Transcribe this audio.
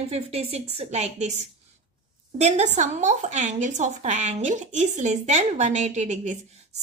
56 like this. Then the sum of angles of triangle is less than 180 degrees.